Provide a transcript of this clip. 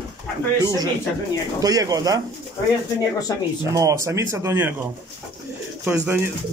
A to jest samica do niego. Do jego, da? To jest do niego samica. No, samica do niego. To jest do.